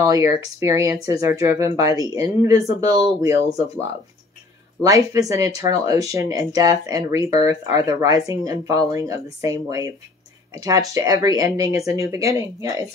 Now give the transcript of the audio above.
All your experiences are driven by the invisible wheels of love. Life is an eternal ocean, and death and rebirth are the rising and falling of the same wave. Attached to every ending is a new beginning. Yeah, it's